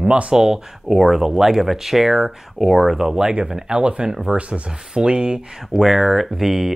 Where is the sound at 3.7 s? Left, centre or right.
Right.